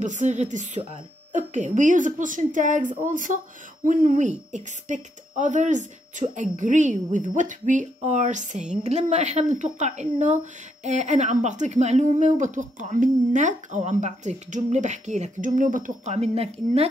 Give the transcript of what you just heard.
بصيغة السؤال. Okay, we use question tags also when we expect others to agree with what we are saying. لما إحنا بنتوقع انه أنا عم بعطيك معلومة وبتوقع منك، أو عم بعطيك جملة، بحكي لك جملة وبتوقع منك انك.